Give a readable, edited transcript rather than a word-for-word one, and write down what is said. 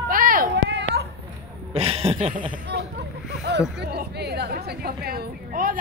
Wow! Oh, goodness me, that looks uncomfortable.